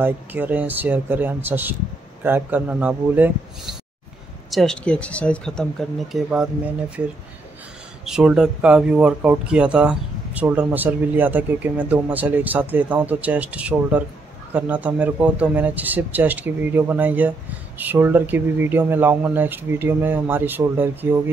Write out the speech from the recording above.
Like करें, share करें and subscribe करना ना भूलें। चेस्ट की एक्सरसाइज ख़त्म करने के बाद मैंने फिर शोल्डर का भी वर्कआउट किया था, शोल्डर मसल भी लिया था, क्योंकि मैं दो मसल एक साथ लेता हूँ, तो चेस्ट शोल्डर करना था मेरे को। तो मैंने सिर्फ चेस्ट की वीडियो बनाई है, शोल्डर की भी वीडियो मैं लाऊंगा नेक्स्ट वीडियो में, हमारी शोल्डर की होगी।